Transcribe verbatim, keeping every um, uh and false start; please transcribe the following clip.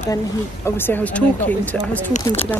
Then he obviously I was talking to I was talking to them.